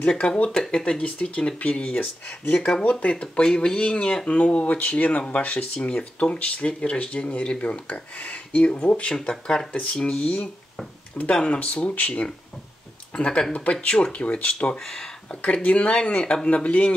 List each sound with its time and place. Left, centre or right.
0.0 s speech: centre
9.7 s speech: left
13.1 s speech: centre
14.8 s speech: centre
15.4 s speech: left